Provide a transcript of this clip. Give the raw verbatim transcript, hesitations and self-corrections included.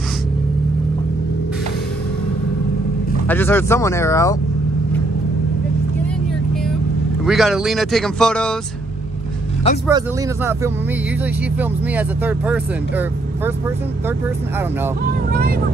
I just heard someone air out. Get in here, Cam. We got Alina taking photos. I'm surprised Alina's not filming me. Usually she films me as a third person, or first person, third person, I don't know. All right, we're